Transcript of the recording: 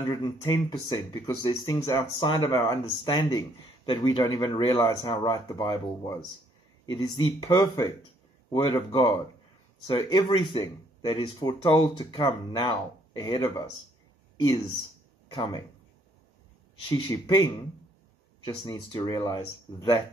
110%, because there's things outside of our understanding that we don't even realize how right the Bible was. It is the perfect Word of God. So everything that is foretold to come now ahead of us is coming. Xi Jinping just needs to realize that.